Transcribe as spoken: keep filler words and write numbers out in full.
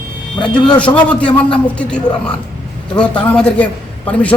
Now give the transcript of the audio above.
রাজ্য বিধানসভার সভাপতি আমার নাম মুফতি তৈবুর রহমান, এবং তারা আমাদেরকে পারমিশন।